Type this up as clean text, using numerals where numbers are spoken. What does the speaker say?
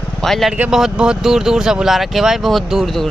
भाई लड़के बहुत बहुत दूर दूर से बुला रखे भाई, बहुत दूर दूर।